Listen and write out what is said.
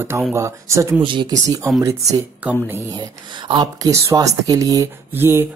बताऊंगा। सचमुच ये किसी अमृत से कम नहीं है। आपके स्वास्थ्य के लिए ये।